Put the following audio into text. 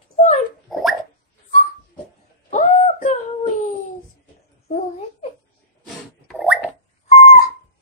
One. All go is one.